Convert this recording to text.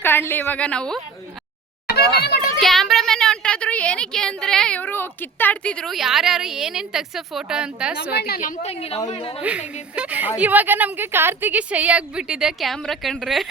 ಕಾಣ್ಲಿ. ಇವಾಗ ನಾವು ಕ್ಯಾಮ್ರಾಮನ್ ಹೊಂಟಾದ್ರು. ಏನಕ್ಕೆ ಅಂದ್ರೆ ಇವರು ಕಿತ್ತಾಡ್ತಿದ್ರು, ಯಾರ್ಯಾರು ಏನೇನ್ ತೆಗ್ಸೋ ಫೋಟೋ ಅಂತ. ಸೊ ಇವಾಗ ನಮ್ಗೆ ಕಾರ್ತಿಗೆ ಶೈ ಆಗ್ಬಿಟ್ಟಿದೆ ಕ್ಯಾಮ್ರಾ ಕಂಡ್ರೆ.